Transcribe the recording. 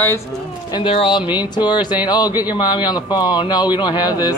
And they're all mean to her, saying, oh, get your mommy on the phone. No, we don't have this.